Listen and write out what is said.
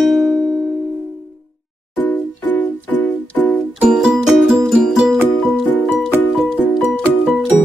(no speech)